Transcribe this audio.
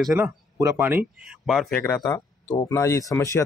से ना पूरा पानी बाहर फेंक रहा था। तो अपना ये समस्या।